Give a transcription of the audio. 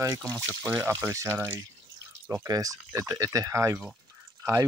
Ahí como se puede apreciar ahí lo que es este jaibo.